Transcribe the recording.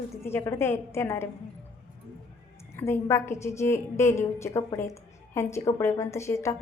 होती तिच्याकडे देणार आहे म्हणून. आता ही बाकीचे जे डेली यूजचे कपडे आहेत, ह्यांचे कपडे पण तसेच टाक.